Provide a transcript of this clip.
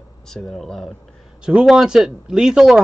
Say that out loud. So who wants it lethal or